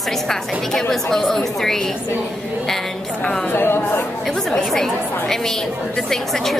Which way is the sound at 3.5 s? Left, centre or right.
Left.